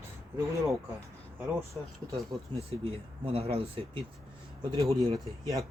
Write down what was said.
Регулювання хороша. Тут от ми собі можна градуси отрегулювати, як.